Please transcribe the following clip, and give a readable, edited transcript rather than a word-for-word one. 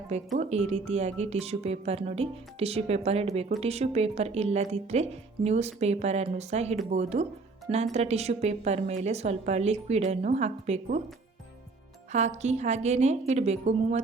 ಹಾಕಬೇಕು. ಈ ರೀತಿಯಾಗಿ ಟಿಶ್ಯೂ ಪೇಪರ್ ನೋಡಿ, ಟಿಶ್ಯೂ ಪೇಪರ್ ಇಡಬೇಕು. ಟಿಶ್ಯೂ ಪೇಪರ್ ಇಲ್ಲದಿದ್ದರೆ ನ್ಯೂಸ್ ಪೇಪರನ್ನು ಸಹ ಇಡ್ಬೋದು. ನಂತರ ಟಿಶ್ಯೂ ಪೇಪರ್ ಮೇಲೆ ಸ್ವಲ್ಪ ಲಿಕ್ವಿಡನ್ನು ಹಾಕಬೇಕು. ಹಾಕಿ ಹಾಗೇ ಇಡಬೇಕು.